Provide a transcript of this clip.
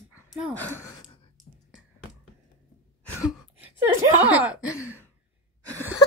No. Stop.